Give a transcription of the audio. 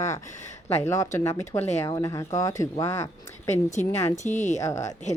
หลายรอบจนนับไม่ถ้วนแล้วนะคะ ก็ถือว่าเป็นชิ้นงานที่เห็น